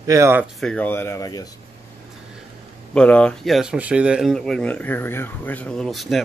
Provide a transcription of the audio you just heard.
Yeah, I'll have to figure all that out, I guess. But yeah, I just want to show you that. And wait a minute, here we go. Where's our little snap?